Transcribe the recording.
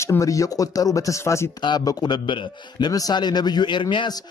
ጭምር እየቆጠሩ በተስፋ ሲጠባበቁ ነበረ። ለምሳሌ ነቢዩ ኤርሚያስ።